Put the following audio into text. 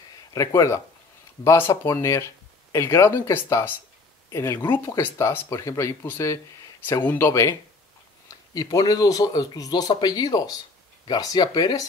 Recuerda, vas a poner el grado en que estás, en el grupo que estás, por ejemplo, ahí puse segundo B, y pones tus dos apellidos, García Pérez.